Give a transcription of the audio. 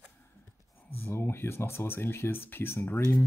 So, hier ist noch sowas ähnliches, Peace and Dream.